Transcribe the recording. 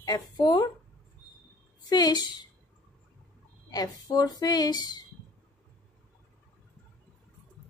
F for fish. F for fish.